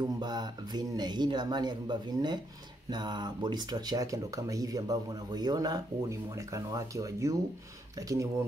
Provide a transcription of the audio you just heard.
Vyumba vinne. Hii ni ramani ya vyumba vinne na body structure yake ndo kama hivi ambavyo unavyoiona. Huu ni muonekano wake wa juu, lakini huu